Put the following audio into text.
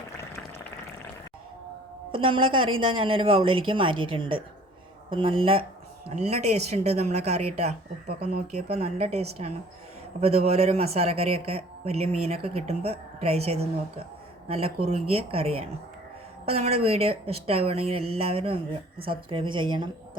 അപ്പം നമ്മളെ കറി ഇതാ ഞാനൊരു ബൗളിലേക്ക് മാറ്റിയിട്ടുണ്ട്. അപ്പം നല്ല നല്ല ടേസ്റ്റ് ഉണ്ട് നമ്മളെ കറി ഇട്ടാ. ഉപ്പൊക്കെ നോക്കിയപ്പോൾ നല്ല ടേസ്റ്റാണ്. അപ്പോൾ ഇതുപോലൊരു മസാലക്കറിയൊക്കെ വലിയ മീനൊക്കെ കിട്ടുമ്പോൾ ട്രൈ ചെയ്ത് നോക്കുക. നല്ല കുറുകിയ കറിയാണ്. അപ്പോൾ നമ്മുടെ വീഡിയോ ഇഷ്ടമാവുകയാണെങ്കിൽ എല്ലാവരും സബ്സ്ക്രൈബ് ചെയ്യണം.